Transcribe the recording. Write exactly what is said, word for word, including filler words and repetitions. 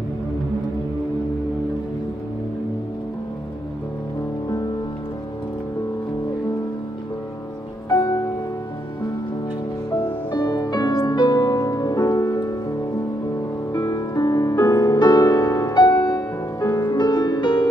(no speech)